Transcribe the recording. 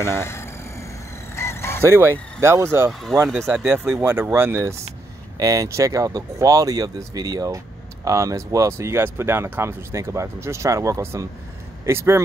Not. So anyway, that was a run of this. I definitely wanted to run this and check out the quality of this video as well. So you guys put down in the comments what you think about it. I'm just trying to work on some experimental.